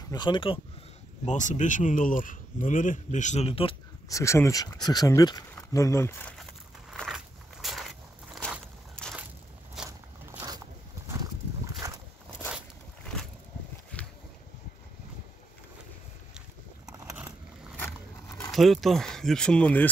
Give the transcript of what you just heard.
Механика, баасы 5000 доллар, номери 554 83 81 00. Toyota Ipsum'дун.